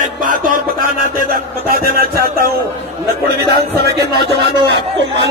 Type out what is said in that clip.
एक बात और बता देना चाहता हूं, नकुड़ विधानसभा के नौजवानों, आपको मालूम।